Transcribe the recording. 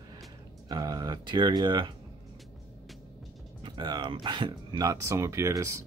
Tyria, not Somapoietes.